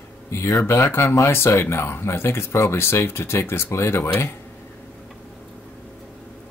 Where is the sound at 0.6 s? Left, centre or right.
Left.